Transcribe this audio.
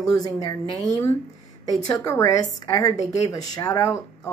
Losing their name. They took a risk. I heard they gave a shout out.